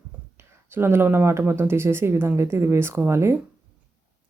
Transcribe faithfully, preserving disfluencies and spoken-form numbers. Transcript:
So అందులో ఉన్న water మొత్తం తీసేసి ఈ విధంగా అయితే ఇది వేసుకోవాలి.